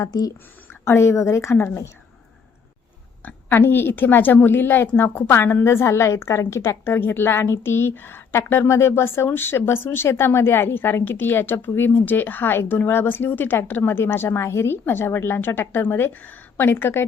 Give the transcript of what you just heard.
ती अळे वगैरे खाणार नाही. आणि इथे माझ्या मुलीला आहेत ना खूप आनंद झाला आहेत, कारण की ट्रॅक्टर घेतला आणि ती ट्रॅक्टरमध्ये बसून शेतामध्ये आली, कारण की ती याच्यापूर्वी म्हणजे हा एक दोन वेळा बसली होती ट्रॅक्टरमध्ये माझ्या माहेरी, माझ्या वडिलांच्या ट्रॅक्टरमध्ये, पण इतकं काही.